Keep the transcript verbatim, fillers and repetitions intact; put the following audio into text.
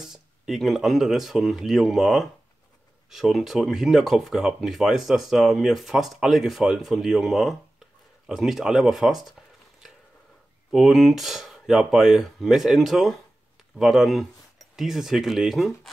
Irgendein anderes von Liong Ma schon so im Hinterkopf gehabt. Und ich weiß, dass da mir fast alle gefallen von Liong Ma. Also nicht alle, aber fast. Und ja, bei Mess Enzo war dann dieses hier gelegen.